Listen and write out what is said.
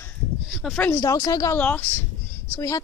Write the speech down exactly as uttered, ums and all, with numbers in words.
My friend's dogs had got lost, so we had.